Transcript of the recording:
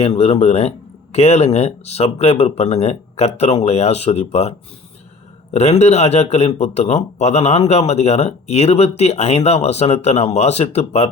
விரும்புகிறேன். கேளுங்க, சப்ஸ்கிரைபர் பண்ணுங்க. கர்த்தர் உங்களை ஆஸ்வதிப்பார். 2 ராஜாக்களின் புத்தகம் 14ஆம் அதிகாரம் 25ஆம் வசனத்தை நாம் வாசித்து.